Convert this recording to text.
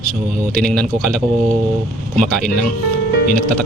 So tiningnan ko, kala ko kumakain lang. Yung nagtatak.